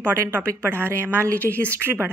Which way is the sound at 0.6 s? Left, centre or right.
Right.